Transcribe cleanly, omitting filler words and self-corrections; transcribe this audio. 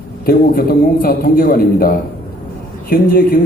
대구교통공사 통제관입니다. 현재.